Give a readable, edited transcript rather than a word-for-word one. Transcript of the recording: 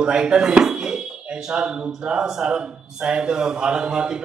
Writer है इसके HR Luthra, सारा शायद भारत भारती।